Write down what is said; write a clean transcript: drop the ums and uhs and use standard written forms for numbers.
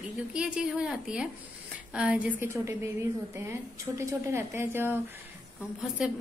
क्योंकि ये चीज़ हो जाती है जिसके छोटे बेबीज होते हैं, छोटे छोटे रहते हैं, जो बहुत से।